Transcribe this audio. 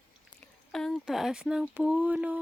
Ang taas ng puno.